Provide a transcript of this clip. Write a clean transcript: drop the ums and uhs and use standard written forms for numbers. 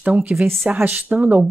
Que vem se arrastando há